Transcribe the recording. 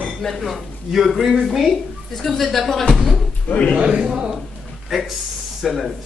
Maintenant. You agree with me? Est-ce que vous êtes d'accord avec nous? Excellent.